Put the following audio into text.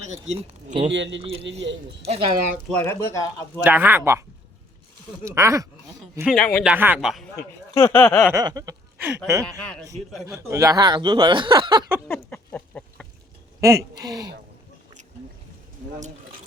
แล้วก็กิน เลียเลียเลียเลีย ไอ้กะถ้วยให้เบิกเอาถ้วย อยากหักบ่ ฮะ ยังอยากหักบ่ ไปยาฆ่ากันชีวิตไปมาตู้ อยากหักกันสวยๆ